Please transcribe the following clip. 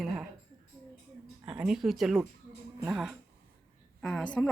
นะคะ อันนี้คือจะหลุดนะคะ สำหรับ